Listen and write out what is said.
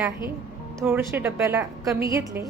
आहे. थोडेसे डब्याला कमी घेतले.